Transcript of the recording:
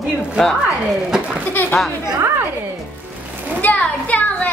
You got it. You got it. No, don't let.